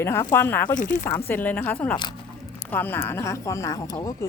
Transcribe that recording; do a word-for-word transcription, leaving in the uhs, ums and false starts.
นะคะ ความหนาก็อยู่ที่สามเซนเลยนะคะสำหรับ ความหนานะคะ ความหนาของเขาก็คือ